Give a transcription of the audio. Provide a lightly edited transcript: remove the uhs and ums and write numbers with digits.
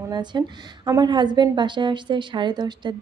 আছেন? আমার হাজব্যান্ড বাসায় আসছে 10:30টার।